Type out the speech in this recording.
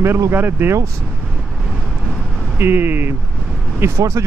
Primeiro lugar é Deus e força de